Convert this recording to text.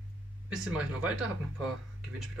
Ein bisschen mache ich noch weiter, habe noch ein paar Gewinnspiele.